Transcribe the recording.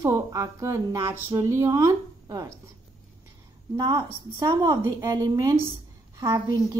Occur naturally on earth. Now some of the elements have been